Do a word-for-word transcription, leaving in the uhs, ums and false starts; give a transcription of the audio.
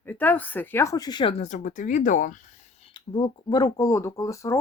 Вітаю всіх! Я хочу ще одне зробити відео. Беру колоду "Колесо".